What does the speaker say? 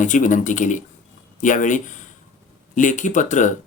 विनंती केली. यावेळी लेखी पत्र.